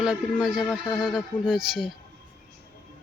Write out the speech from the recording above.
গোলাপির মাঝে আবার সাদা সাদা ফুল হয়েছে।